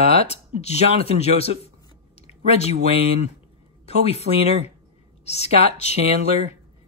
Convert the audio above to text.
Got Jonathan Joseph, Reggie Wayne, Coby Fleener, Scott Chandler,